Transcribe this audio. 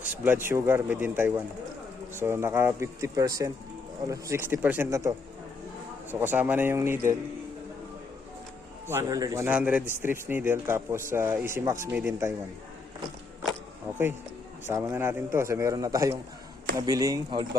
Blood sugar made in Taiwan. So naka 50%, almost 60% na to. So kasama na yung needle. 100. 100 strips needle, tapos Easy Max made in Taiwan. Okay, sama na natin to. So meron na tayong nabiling hold.